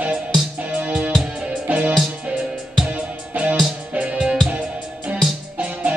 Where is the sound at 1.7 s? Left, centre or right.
Right.